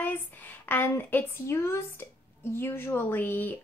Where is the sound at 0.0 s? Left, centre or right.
Left.